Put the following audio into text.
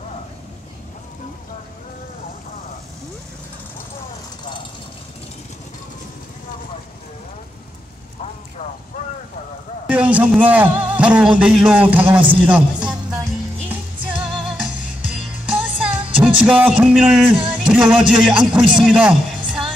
국회의원 선거가 바로 내일로 다가왔습니다. 정치가 국민을 두려워하지 않고 있습니다.